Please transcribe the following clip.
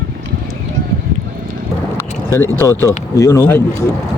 Ito. Yun oh. Ay,